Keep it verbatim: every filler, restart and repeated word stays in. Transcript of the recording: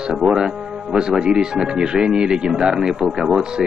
Собора возводились на княжение легендарные полководцы.